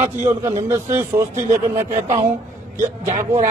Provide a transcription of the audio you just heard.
चाहिए, उनका निम्न से सोच थी। लेकिन मैं कहता हूं कि जागो।